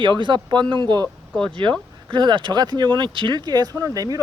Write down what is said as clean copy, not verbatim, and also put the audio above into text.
여기서 뻗는 거지요. 그래서 저 같은 경우는 길게 손을 내밀어.